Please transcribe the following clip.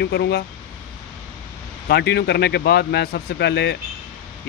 करूँगा। कंटिन्यू करने के बाद मैं सबसे पहले।